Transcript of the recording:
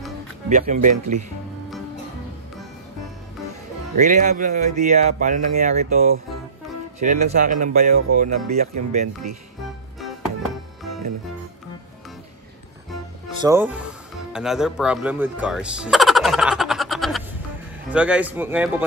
Biyak yung Bentley. Really have no idea paano nangyari to. Sinend lang sa akin ng bayaw ko na biyak yung Bentley. Yan. Yan. So, another problem with cars. So guys, ngayon pupunta